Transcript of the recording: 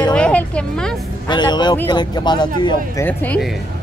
Pero es el que más anda Pero yo veo que conmigo. es el que más la tibia a usted. ¿Sí? Sí.